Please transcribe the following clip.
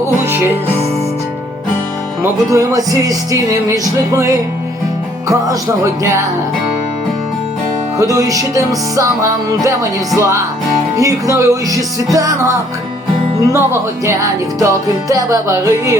Участь. Ми будуємо ці стіни між людьми кожного дня, годуючи тим самим демонів зла, ігноруючи світанок нового дня, ніхто крім тебе, Марія.